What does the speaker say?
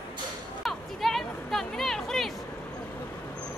ابتداء من غدا ممنوع الخروج.